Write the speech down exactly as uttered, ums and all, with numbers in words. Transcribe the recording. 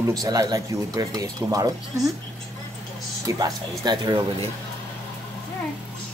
Looks a lot like you. Birthday is tomorrow. Mm-hmm. ¿Qué pasa? Is that her over there? All right.